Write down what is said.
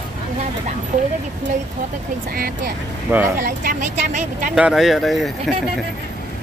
ថាទៅដាក់អំពូលទៅវាភ្លឺថតទៅឃើញស្អាតទេឥឡូវចាំអីចាំអីចាំ តើអីអត់អី។